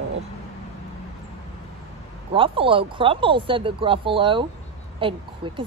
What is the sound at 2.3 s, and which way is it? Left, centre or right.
Speech, centre.